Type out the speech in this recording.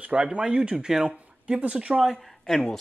Subscribe to my YouTube channel, give this a try, and we'll